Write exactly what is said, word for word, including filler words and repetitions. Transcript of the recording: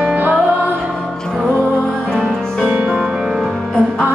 Own thoughts. And I.